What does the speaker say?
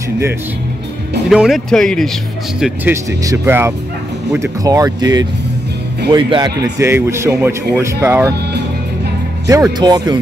This. You know, when I tell you these statistics about what the car did way back in the day with so much horsepower, they were talking.